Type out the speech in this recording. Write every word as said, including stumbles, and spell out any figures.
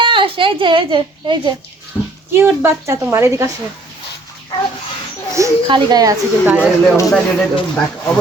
আয়াস, এই যে এই যে এই যে কিউট বাচ্চা তোমার, এদিকে আসো। খালি গায়ে আছে কিন্তু আয়াস।